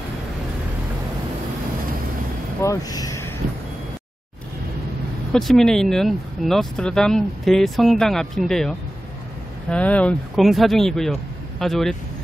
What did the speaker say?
와우씨. 호치민에 있는 노트르담 대성당 앞인데요. 공사 중이고요. 아주 오래.